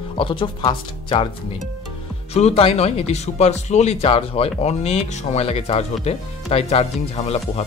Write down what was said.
অথচ fast charge নেই। শুধু তাই নয়, এটি super slowly charge হয়, অনেক সময় লাগে চার্জ হতে, তাই চার্জিং ঝামেলা পোহাতে।